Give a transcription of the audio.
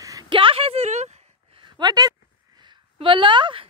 क्या है सुरू? What is, बोलो।